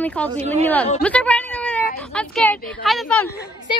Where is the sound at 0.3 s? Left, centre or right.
Centre.